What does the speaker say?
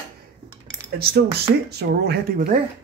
It's still set, so we're all happy with that.